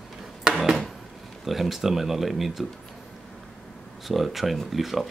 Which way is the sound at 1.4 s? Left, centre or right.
Centre.